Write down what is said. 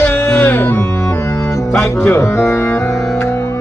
Thank you.